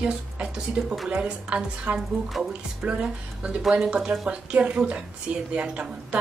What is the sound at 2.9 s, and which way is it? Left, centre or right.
A woman's voice, right.